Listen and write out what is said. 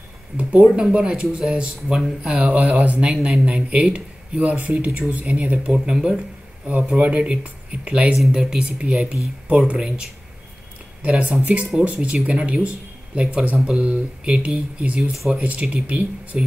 The port number I choose as 9998. You are free to choose any other port number, provided it lies in the TCP/IP port range. There are some fixed ports which you cannot use, like for example 80 is used for HTTP, so